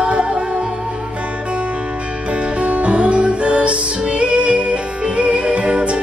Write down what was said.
O'er the sweet fields.